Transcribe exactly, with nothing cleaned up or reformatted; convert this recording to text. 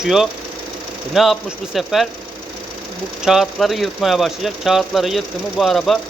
E, ne yapmış bu sefer? Bu kağıtları yırtmaya başlayacak. Kağıtları yırttı mı bu araba.